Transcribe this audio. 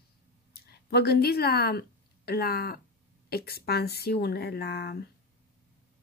Vă gândiți la expansiune, la